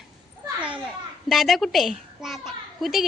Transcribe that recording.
दादा कुठे? कुठे?